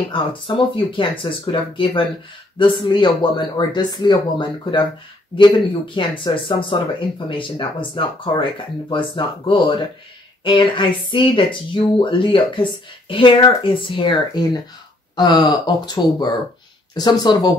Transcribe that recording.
Out. Some of you Cancers could have given this Leo woman, or this Leo woman could have given you Cancer some sort of information that was not correct and was not good. And I see that you, Leo, because hair is here in October. Some sort of a